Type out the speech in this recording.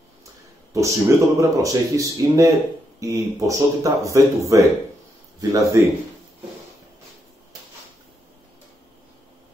Το σημείο το οποίο πρέπει να προσέχεις είναι η ποσότητα V του V. Δηλαδή,